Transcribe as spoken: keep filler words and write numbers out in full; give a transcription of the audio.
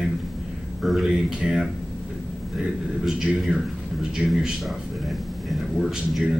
Early in camp, it, it was junior, it was junior stuff, and it, and it works in junior.